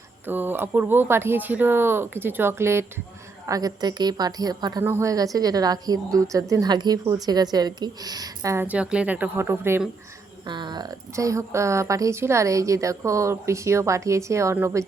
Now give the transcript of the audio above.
তো অপূর্বও পাঠিয়েছিল কিছু চকলেট, আগের থেকেই পাঠানো হয়ে গেছে, যেটা রাখির 2-4 দিন আগেই পৌঁছে গেছে আর কি। চকলেট, একটা ফটো ফ্রেম, যাই হোক পাঠিয়েছিল। আর এই যে দেখো পিসিও পাঠিয়েছে অর্ণবের।